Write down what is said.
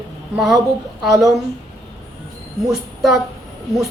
Mahbub Alam, Mustak.